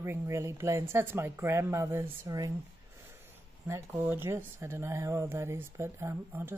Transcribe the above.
Ring really blends. That's my grandmother's ring. Isn't that gorgeous? I don't know how old that is, but I'll just